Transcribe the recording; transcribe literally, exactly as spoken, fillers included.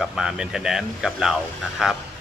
ลับมา maintenance กับเรานะครับ